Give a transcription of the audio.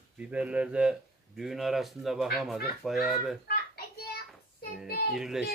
Biberlerde düğün arasında bakamadık. Bayağı bir irileşmiş.